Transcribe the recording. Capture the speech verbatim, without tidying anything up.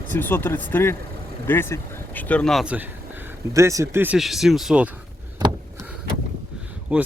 сімсот тридцять три десять чотирнадцять. десять тисяч сімсот. Ось.